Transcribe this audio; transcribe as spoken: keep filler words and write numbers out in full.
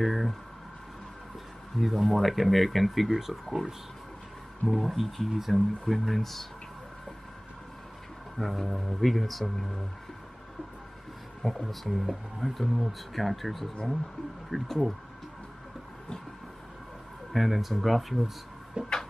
Here. These are more like American figures, of course. More E Ts and Gremlins. Uh, we got some, uh, some McDonald's characters as well. Pretty cool. And then some Garfields.